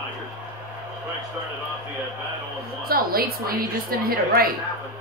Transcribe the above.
It's not a late swing, he just didn't hit it right.